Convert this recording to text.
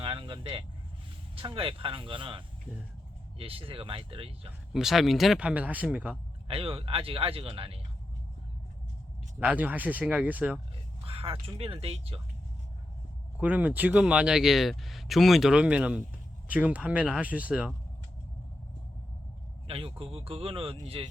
하는 건데 청가에 파는 거는 예. 이제 시세가 많이 떨어지죠. 그럼 사장님 인터넷 판매도 하십니까? 아니요, 아직은 아니에요. 나중에 하실 생각이 있어요? 준비는 돼 있죠. 그러면 지금 만약에 주문이 들어오면은 지금 판매는 할 수 있어요? 아니요, 그거는 이제.